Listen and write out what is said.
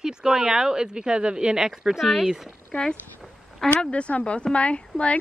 Keeps going out is because of inexpertise. Guys, I have this on both of my legs.